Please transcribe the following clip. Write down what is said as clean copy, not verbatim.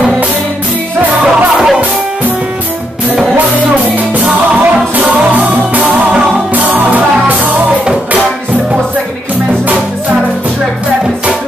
1, 2, 1, 2. Allow me to for a second to commence to look inside of the track. Rap is.